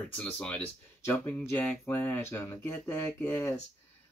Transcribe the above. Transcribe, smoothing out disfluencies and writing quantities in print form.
In the song. I just Jumping Jack Flash, gonna get that gas.